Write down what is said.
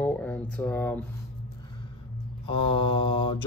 And